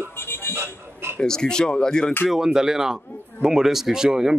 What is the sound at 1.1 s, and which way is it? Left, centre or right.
Speech, centre.